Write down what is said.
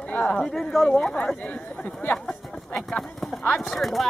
You didn't go to Walmart. Yeah, thank God. I'm sure glad.